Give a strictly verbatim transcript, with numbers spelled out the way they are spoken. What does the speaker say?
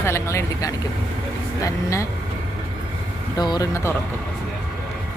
സ്ഥലങ്ങൾ എഴുതി കാണിക്കും. തന്നെ ഡോറിങ്ങനെ തുറക്കും.